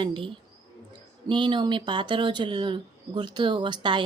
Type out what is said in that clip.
అండి. నేను మీ పాత రోజులు గుర్తు వస్తాయి.